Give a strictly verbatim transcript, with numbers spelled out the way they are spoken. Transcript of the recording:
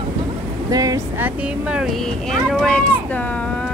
There's Ate Marie and Rexton.